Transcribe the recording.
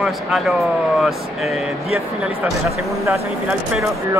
A los 10 finalistas de la segunda semifinal, pero lo